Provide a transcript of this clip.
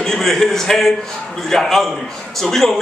He would have hit his head, it would have got ugly. So we're gonna